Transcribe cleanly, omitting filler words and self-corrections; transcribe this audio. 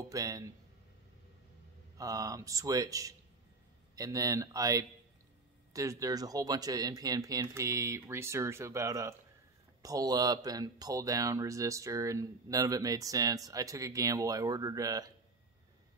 Open switch, and then there's a whole bunch of NPN PNP research about a pull up and pull down resistor, and none of it made sense. I took a gamble. I ordered a